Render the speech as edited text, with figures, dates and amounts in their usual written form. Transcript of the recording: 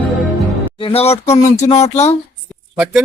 జెండా పట్టుకొని నుంచున్నావు అట్లా?